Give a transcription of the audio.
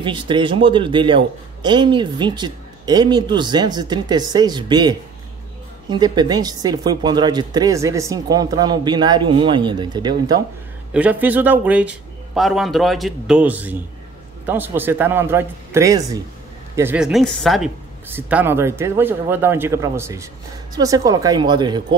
23, o modelo dele é o M236B. Independente se ele foi para o Android 13, ele se encontra no binário 1 ainda, entendeu? Então, eu já fiz o downgrade para o Android 12. Então, se você está no Android 13 e às vezes nem sabe se está no Android 13, eu vou dar uma dica para vocês. Se você colocar em modo